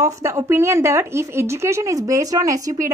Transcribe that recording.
Of the opinion that if education is based on SUPW,